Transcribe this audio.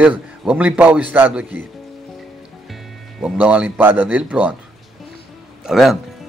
Vamos limpar o estado aqui. Vamos dar uma limpada nele, pronto. Tá vendo?